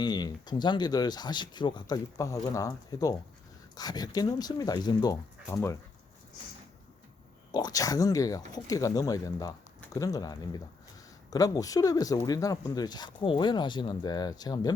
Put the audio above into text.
풍산개들 40kg 가까이 육박하거나 해도 가볍게 넘습니다. 이 정도 담을. 꼭 작은 개가 혹개가 넘어야 된다, 그런 건 아닙니다. 그리고 수렵에서 우리나라 분들이 자꾸 오해를 하시는데 제가 몇